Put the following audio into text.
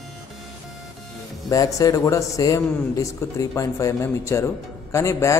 Back side కూడా same disc 3.5 mm ఇచ్చారు. కానీ బ్యాక్